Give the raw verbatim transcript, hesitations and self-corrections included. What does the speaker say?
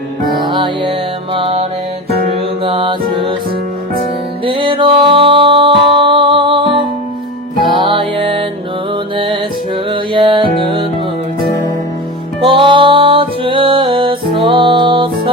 나의 말에 주가 주신 진리로 나의 눈에 주의 눈물 채워주소서.